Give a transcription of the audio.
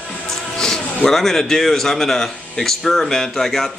What I'm going to do is I'm going to experiment. I got